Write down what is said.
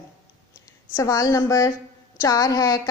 सवाल नंबर 4 है।